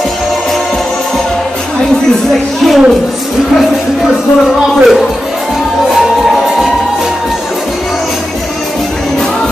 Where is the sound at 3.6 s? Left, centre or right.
Centre.